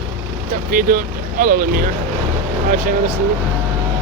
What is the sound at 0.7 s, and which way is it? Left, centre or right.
Speech, right.